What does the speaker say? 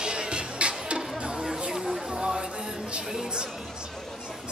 Know you wore them jeans.